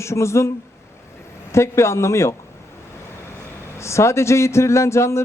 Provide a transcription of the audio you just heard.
Duruşumuzun tek bir anlamı yok. Sadece yitirilen canları